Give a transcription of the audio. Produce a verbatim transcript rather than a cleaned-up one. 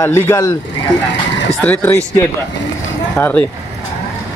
Legal street race gyud. Hari.